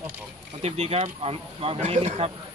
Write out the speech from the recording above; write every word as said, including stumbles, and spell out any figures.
อธิบดีครับอ่านวางทางนี้นี่ครับ